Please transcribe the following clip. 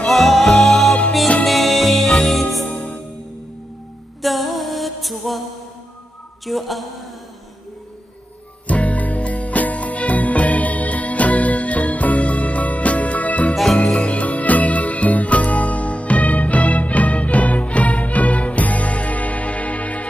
Happiness, that's what you are. Thank you.